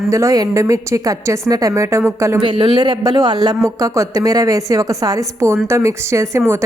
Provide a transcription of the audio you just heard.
అందులో ఎండుమిర్చి, కట్ చేసిన టమాటో ముక్కలు, వెల్లుల్లి రెబ్బలు, అల్లం ముక్క, కొత్తిమీర వేసి ఒకసారి స్పూన్తో మిక్స్ చేసి మూత.